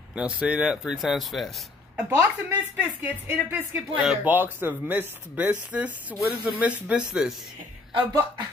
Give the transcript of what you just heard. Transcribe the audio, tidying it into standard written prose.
Now say that 3 times fast. A box of Mist Biscuits in a biscuit blender. A box of Mist Biscuits? What is a Mist Biscuits?